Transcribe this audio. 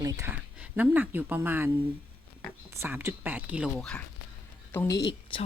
เลยค่ะ น้ำหนักอยู่ประมาณ 3.8 กิโลค่ะ ตรงนี้อีกช่อง